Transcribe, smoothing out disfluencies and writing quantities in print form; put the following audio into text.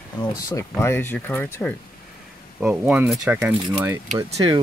A little slick. Why is your car a turd? Well, one, the check engine light, but two,